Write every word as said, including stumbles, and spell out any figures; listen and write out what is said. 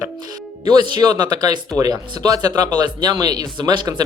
І ось ще одна така історія. Ситуація трапилась днями із мешканцем.